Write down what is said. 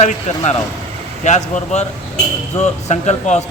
करणार आहोत. त्याचबरोबर जो संकल्प.